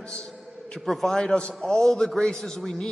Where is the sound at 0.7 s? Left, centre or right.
Centre.